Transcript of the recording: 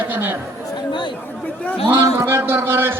এখানে মহান রবের দরবারে।